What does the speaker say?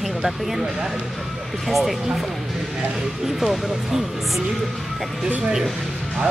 Tangled up again because they're evil, evil little things that hate you.